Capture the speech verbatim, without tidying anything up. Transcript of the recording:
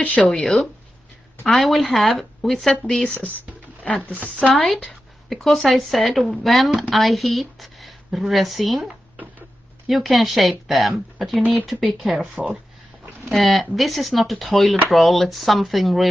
Show you. I will have, we set these at the side because I said when I heat resin, you can shape them, but you need to be careful. Uh, this is not a toilet roll, it's something really.